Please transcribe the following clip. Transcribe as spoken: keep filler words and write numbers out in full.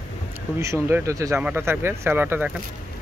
খুবই সুন্দর। এটা হচ্ছে জামাটা থাকবে, সালোয়ারটা দেখেন।